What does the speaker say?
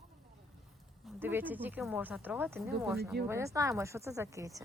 Дивіться, тільки можна трогати, не До можна, бо ми не знаємо, що це за киця.